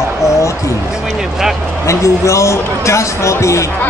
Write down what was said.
All teams. And you will judge for the